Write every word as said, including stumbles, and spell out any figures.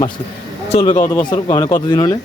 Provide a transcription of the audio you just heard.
মাস চলবে কত বছর, মানে কতদিন হলে?